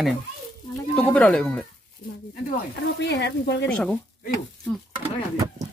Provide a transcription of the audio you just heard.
Ini. Tuku piro lek wong lek? Arep piye arep bol kene? Terus aku.